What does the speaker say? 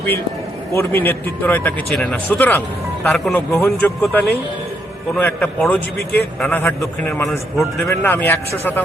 কর্মী নেতৃত্বরাই তাকে চেনে না। সুতরাং তার কোনো গ্রহণযোগ্যতা নেই। কোনো একটা পরজীবীকে রানাঘাট দক্ষিণের মানুষ ভোট দেবেন না। আমি 100%